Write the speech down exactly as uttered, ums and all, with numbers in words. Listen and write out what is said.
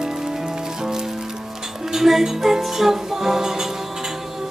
Με τέτοιο φως.